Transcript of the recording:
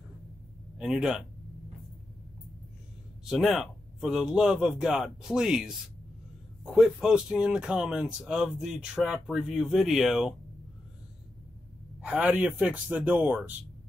And you're done. So now, for the love of God, please quit posting in the comments of the trap review video, how do you fix the doors?